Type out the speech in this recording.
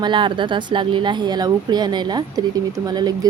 मला अर्धा तास लागलेला आहे याला उकळी आणायला, तरी ते मी तुम्हाला लगेच.